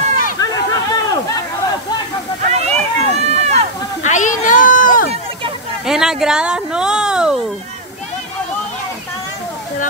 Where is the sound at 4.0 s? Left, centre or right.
Left.